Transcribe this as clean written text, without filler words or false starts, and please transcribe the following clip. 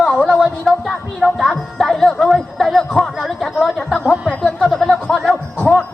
เอาแล้วเว้ยพี่น้องจ้าพี่น้องจ๋าได้เลิกแล้วเว้ยได้เลิกคลอดแล้วแล้วจากรออย่าตั้งท้อง8 เดือนก็จะไปเลิกคลอดแล้วคลอด